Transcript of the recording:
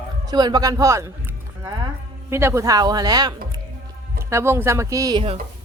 ชวนประกันพร นะ มีแต่ผู้เฒ่าหะแหล้ว แล้ววงสามัคคีเหรอ